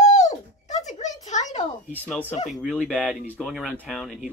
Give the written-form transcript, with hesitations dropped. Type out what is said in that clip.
That's a great title. He smells something really bad, and he's going around town, and he